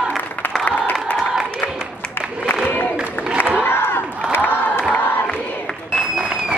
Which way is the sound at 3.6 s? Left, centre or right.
Left.